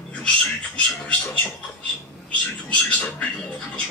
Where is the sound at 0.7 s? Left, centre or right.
Centre.